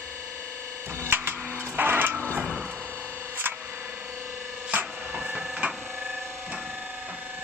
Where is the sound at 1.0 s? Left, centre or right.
Right.